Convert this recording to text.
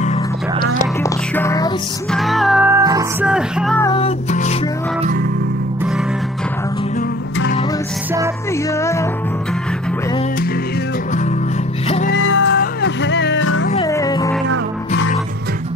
I can try to smile to hide the truth. I know I was happier with you. Hey, hey, hey.